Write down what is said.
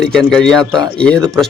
കഴിയാത്ത ഏത് പ്രശ്നം.